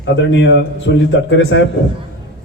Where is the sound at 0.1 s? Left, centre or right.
Left.